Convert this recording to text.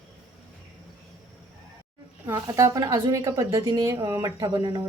आता आपण अजून एका पद्धतीने मठ्ठा बनवणार.